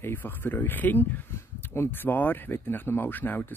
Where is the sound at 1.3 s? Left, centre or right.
Left.